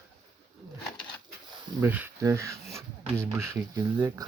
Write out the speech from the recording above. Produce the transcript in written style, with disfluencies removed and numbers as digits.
Beşiktaş sürpriz bir şekilde.